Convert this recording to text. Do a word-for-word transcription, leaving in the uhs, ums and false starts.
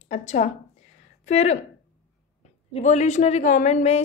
अच्छा, फिर revolutionary government में।